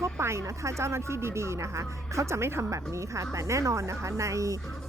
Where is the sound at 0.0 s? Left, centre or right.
Right.